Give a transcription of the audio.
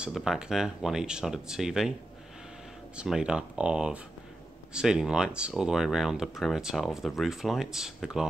At the back there, one each side of the TV. It's made up of ceiling lights all the way around the perimeter of the roof lights, the glass.